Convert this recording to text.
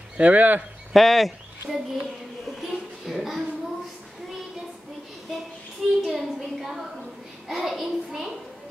Here we are. Hey. The gate, okay. Mostly then three turns will come in front.